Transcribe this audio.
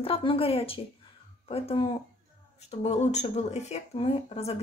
Но горячий, поэтому, чтобы лучше был эффект, мы разогреваем.